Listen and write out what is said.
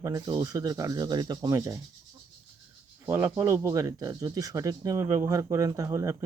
পানিতে ওষুধের কার্যকারিতা কমে যায়। ফলাফল উপকারিতা: যদি সঠিক নিয়মে ব্যবহার করেন তাহলে আপনি।